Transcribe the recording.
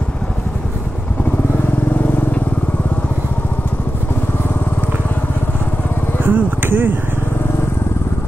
Okay.